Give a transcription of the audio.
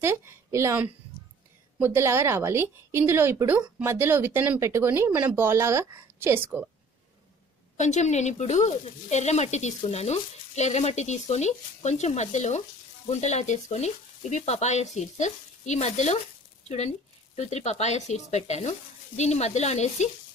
ఇలా ముద్దలాగా రావాలి. ఇందులో ఇప్పుడు మధ్యలో విత్తనం పెట్టుకొని మనం బాల్ లాగా చేసుకోవాలి. కొంచెం నేను ఇప్పుడు ఎర్రమట్టి తీసుకున్నాను. ఇట్లా ఎర్రమట్టి తీసుకొని కొంచెం మధ్యలో గుంటలా చేసుకొని ఇవి పపాయ సీడ్స్. ఈ మధ్యలో చూడండి 2-3 పపాయ సీడ్స్ పెట్టాను. దీని మధ్యలో అనేసి.